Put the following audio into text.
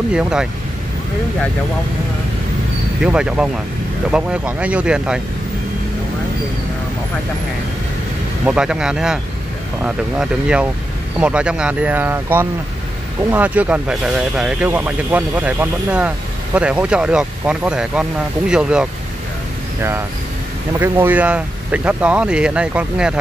Gì không thầy? Thiếu vài chậu bông. Thiếu vài chậu bông à? Chậu bông ấy khoảng bao nhiêu tiền thầy? Khoảng chừng 100-200 ngàn. Một vài trăm ngàn thôi ha. À, tưởng nhiều. Một vài trăm ngàn thì con cũng chưa cần phải kêu gọi mạnh thường quân, thì có thể con vẫn có thể hỗ trợ được, con có thể con cúng dường được. Yeah. Nhưng mà cái ngôi tịnh thất đó thì hiện nay con cũng nghe thầy.